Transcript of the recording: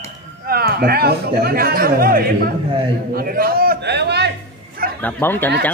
Đập bóng chạm trắng ra ngoài, điểm 2-4. Đập bóng chạm trắng.